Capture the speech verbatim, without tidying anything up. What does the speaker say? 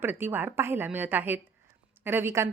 प्रतिवार पाहायला मिळत आहेत. रविकांत.